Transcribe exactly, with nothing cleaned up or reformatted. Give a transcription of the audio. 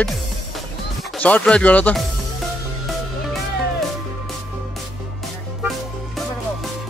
Short right गर त।